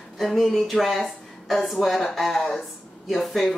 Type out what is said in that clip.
A mini dress, as well as your favorite.